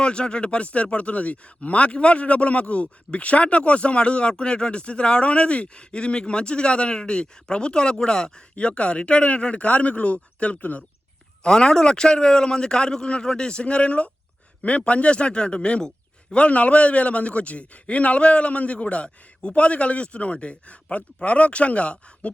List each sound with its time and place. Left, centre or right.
0.0 s speech: centre
11.4 s a man's voice: centre